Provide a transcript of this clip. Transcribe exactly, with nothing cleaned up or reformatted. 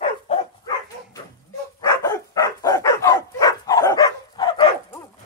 (no speech)